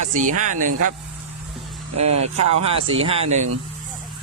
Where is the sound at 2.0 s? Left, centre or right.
Right.